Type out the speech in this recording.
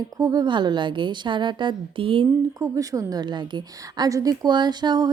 খুবই ভালো লাগে, সারাটা দিন খুবই সুন্দর লাগে। আর যদি কুয়াশা।